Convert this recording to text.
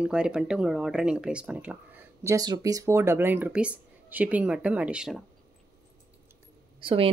Enquiry பண்ணிட்டு உங்களோட ஆர்டரை நீங்கள் ப்ளேஸ் பண்ணிக்கலாம். Just ₹499, shipping மட்டும் அடிஷ்னலாக. ஸோ.